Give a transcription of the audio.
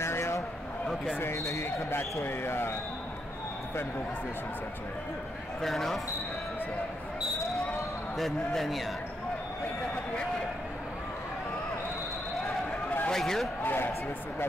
Scenario. Okay. He's saying that he didn't come back to a defendable position, essentially. Fair enough. So. Then yeah. Right here? Yeah, so that's